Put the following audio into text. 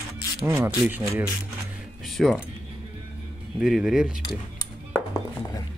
Ну, отлично режет. Все. Бери дрель теперь. Блин.